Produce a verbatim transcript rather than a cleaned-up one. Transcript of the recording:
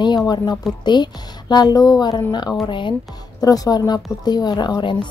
Yang warna putih, lalu warna oranye, terus warna putih, warna orange.